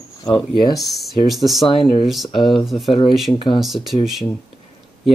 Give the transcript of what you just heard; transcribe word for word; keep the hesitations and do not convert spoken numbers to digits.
Oh, yes, here's the signers of the Federation Constitution.